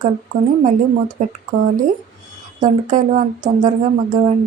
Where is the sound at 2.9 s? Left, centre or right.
Right.